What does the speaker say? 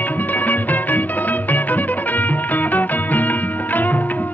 (no speech)